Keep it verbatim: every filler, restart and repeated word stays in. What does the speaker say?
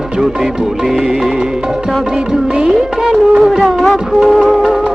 যদি বলি তবে দূরে কেন রাখো?